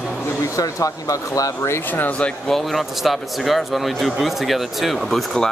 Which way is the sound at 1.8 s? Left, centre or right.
Left.